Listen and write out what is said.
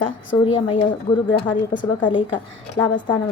సూర్య మరియు గురు గ్రహాల యొక్క శుభ కలయిక లాభస్థానం.